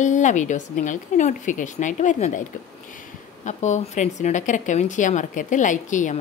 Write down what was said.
എല്ലാ വീഡിയോസും നിങ്ങൾക്ക് നോട്ടിഫിക്കേഷനായിട്ട് വരുന്നതായിരിക്കും. അപ്പോൾ ഫ്രണ്ട്സിനോടൊക്കെ റെക്കമെൻഡ് ചെയ്യാൻ മറക്കരുത്, ലൈക്ക് ചെയ്യാൻ.